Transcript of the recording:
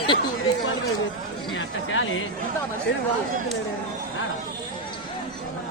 అక్క చాలి.